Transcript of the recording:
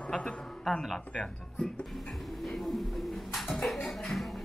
따뜻한 라떼 한 잔 주세요.